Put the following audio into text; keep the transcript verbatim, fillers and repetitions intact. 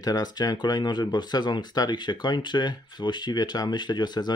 Teraz chciałem kolejną rzecz, bo sezon starych się kończy. Właściwie trzeba myśleć o sezonie.